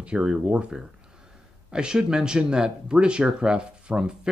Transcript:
Carrier warfare. I should mention that British aircraft from